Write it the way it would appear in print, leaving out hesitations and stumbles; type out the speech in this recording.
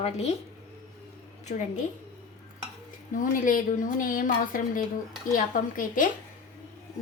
చూడండి, నూనె లేదు, నూనె ఏం అవసరం లేదు ఈ అప్పంకైతే.